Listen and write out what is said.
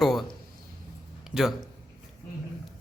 જો.